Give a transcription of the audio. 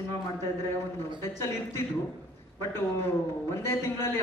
Cinema ಮಾಡ್ತಾ ಇದ್ರೆ ಒಂದು ಟಚಲ್ಲಿ ಇರ್ತಿದ್ರು. ಬಟ್ ಒಂದೇ ತಿಂಗಳಲ್ಲಿ.